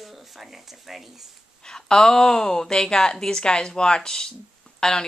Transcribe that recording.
Five Nights at Freddy's. Oh, they got these guys watch. I don't